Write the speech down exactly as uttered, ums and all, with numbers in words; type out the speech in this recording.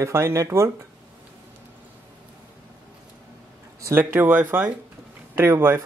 Wi-Fi network. Select your Wi-Fi, enter your Wi-Fi.